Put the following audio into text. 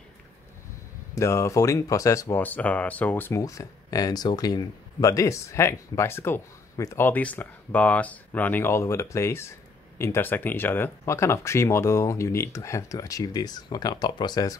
The folding process was so smooth and so clean. But this, heck, bicycle, with all these bars running all over the place, intersecting each other. What kind of tree model you need to have to achieve this? What kind of thought process?